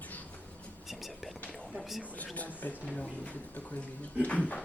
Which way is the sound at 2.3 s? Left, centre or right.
Left.